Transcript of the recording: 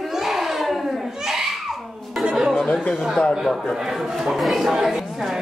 We gaan ook even een taart bakken.